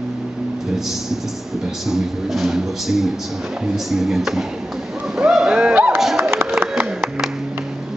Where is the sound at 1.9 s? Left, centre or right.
Centre.